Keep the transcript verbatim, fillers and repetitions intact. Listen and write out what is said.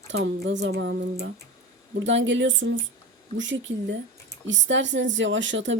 Tam da zamanında. Buradan geliyorsunuz. Bu şekilde. İsterseniz yavaşlatabilirsiniz.